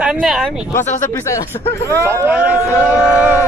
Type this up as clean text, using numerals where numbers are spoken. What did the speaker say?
हामी। कस्तो कस्तो पिस।